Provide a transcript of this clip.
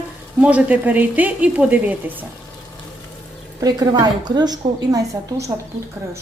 Можете перейти і подивитися. Прикриваю кришку і най ся тушать під кришку.